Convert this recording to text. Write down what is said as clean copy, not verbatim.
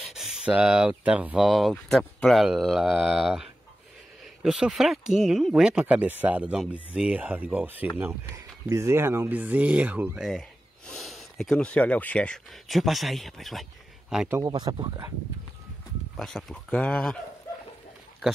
Salta, volta pra lá. Eu sou fraquinho, não aguento uma cabeçada de uma bezerra igual você, não. Bezerra não, bezerro, é. É que eu não sei olhar o checho. Deixa eu passar aí, rapaz, vai. Ah, então eu vou passar por cá. Passar por cá.